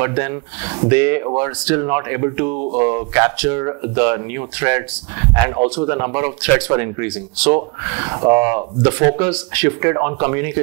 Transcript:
But then they were still not able to capture the new threats, and also the number of threats were increasing. So the focus shifted on communication.